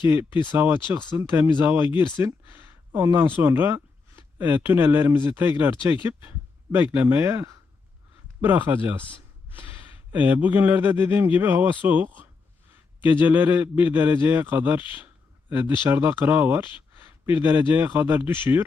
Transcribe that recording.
Ki pis hava çıksın, temiz hava girsin. Ondan sonra tünellerimizi tekrar çekip beklemeye bırakacağız. Bugünlerde dediğim gibi hava soğuk. Geceleri 1 dereceye kadar dışarıda kırağı var. 1 dereceye kadar düşüyor.